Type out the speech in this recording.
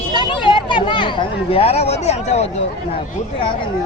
నువ్వు వేరే వద్దు, ఎంత వద్దు, పూర్తిగా.